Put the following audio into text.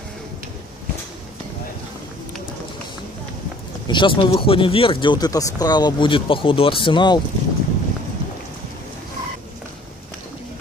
Ну, сейчас мы выходим вверх, где вот это справа будет, походу, Арсенал.